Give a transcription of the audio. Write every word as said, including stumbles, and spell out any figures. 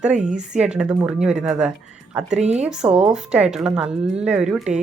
എത്ര ഈസി ആയിട്ടാണ് ഇത് മുറിഞ്ഞു വരുന്നത്. അത്രയും സോഫ്റ്റ് ആയിട്ടുള്ള നല്ലൊരു.